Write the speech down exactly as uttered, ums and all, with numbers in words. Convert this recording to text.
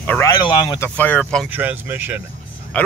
A ride along with the Firepunk transmission. I